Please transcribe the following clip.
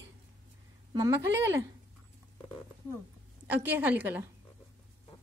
ମାମା ଖାଲି କଲା? ଆଉ କିଏ ଖାଲି କଲା?